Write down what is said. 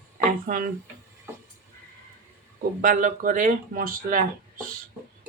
এখন খুব ভালো করে মশলা।